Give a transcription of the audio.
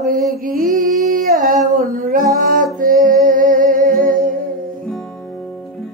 কি এমন রাতে।